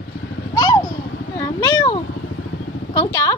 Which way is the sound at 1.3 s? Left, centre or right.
Centre.